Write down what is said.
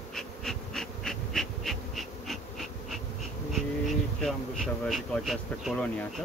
Și ce am vrut să vă zic la această colonie?